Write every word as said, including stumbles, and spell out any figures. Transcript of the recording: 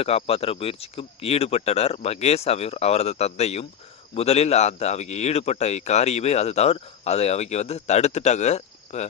காப்பாற்றுற முயற்சிக்கும் ஈடுபட்டனர் மகேஷ் அவர் அவரது தந்தையும். முதலில் அந்த அவங்க ஈடுபட்ட காரியமே அதுதான். அதை அவங்க வந்து தடுத்துட்டாங்க. இப்போ.